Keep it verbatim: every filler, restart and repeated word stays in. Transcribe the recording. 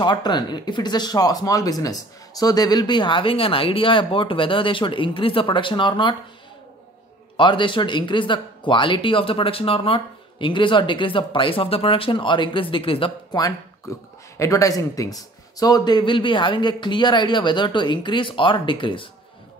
Short run, if it is a short, small business, so they will be having an idea about whether they should increase the production or not, or they should increase the quality of the production or not, increase or decrease the price of the production, or increase decrease the quant advertising things. So they will be having a clear idea whether to increase or decrease.